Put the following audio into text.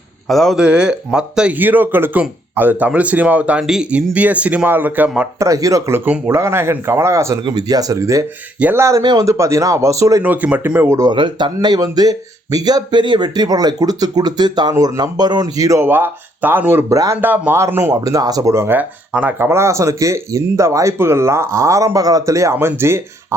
அதாவது மற்ற ஹீரோக்களுக்கும், அது தமிழ் சினிமாவை தாண்டி இந்திய சினிமாவில் இருக்க மற்ற ஹீரோக்களுக்கும் உலகநாயகன் கமலஹாசனுக்கும் வித்தியாசம் இருக்குது. எல்லாருமே வந்து பார்த்தீங்கன்னா வசூலை நோக்கி மட்டுமே ஓடுவார்கள். தன்னை வந்து மிகப்பெரிய வெற்றி படங்களை கொடுத்து கொடுத்து தான் ஒரு நம்பர் ஒன் ஹீரோவாக, தான் ஒரு பிராண்டாக மாறணும் அப்படின்னு தான் ஆசைப்படுவாங்க. ஆனால் கமலஹாசனுக்கு இந்த வாய்ப்புகள்லாம் ஆரம்ப காலத்திலேயே அமைஞ்சு.